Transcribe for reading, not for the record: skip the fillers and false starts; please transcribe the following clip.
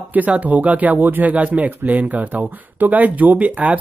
आपके साथ होगा क्या वो जो है गाइस मैं एक्सप्लेन करता हूँ। तो गाइस जो भी ऐप्स